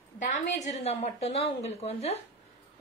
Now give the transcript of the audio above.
Damage இருந்தால் மட்டும்தான் உங்களுக்கு வந்து.